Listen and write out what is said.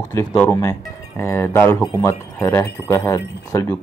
मुख्तलिफ़ दौरों में दारुल हुकूमत रह चुका है। सलजूक।